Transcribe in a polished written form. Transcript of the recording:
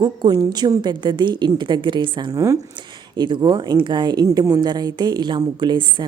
కొంచెం పెద్దది ఇంటి దగ్గర వేసాను. ఇదిగో ఇంకా ఇంటి ముందర అయితే ఇలా ముగ్గులు వేసాను.